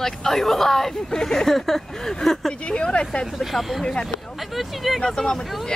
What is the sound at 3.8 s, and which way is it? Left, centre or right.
Speech, centre.